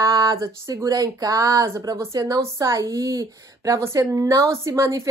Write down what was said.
Te segurar em casa, para você não sair, para você não se manifestar.